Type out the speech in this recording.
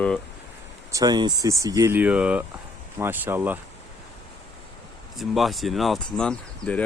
Çayın sesi geliyor. Maşallah. Bizim bahçenin altından dere.